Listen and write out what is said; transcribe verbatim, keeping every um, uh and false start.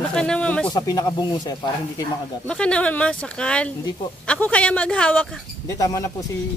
Baka naman mas Doon po sa pinakabungo, sir, para hindi kayo makagat. Baka naman masakal. Hindi po. Ako kaya maghawak. Hindi, tama na po si.